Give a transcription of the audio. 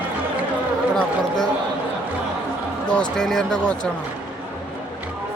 ഇവിടെ അപ്പുറത്ത് ഇത് ഓസ്ട്രേലിയന്റെ കോച്ചാണ്.